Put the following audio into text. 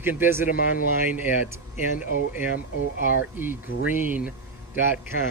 You can visit them online at nomoregreen.com.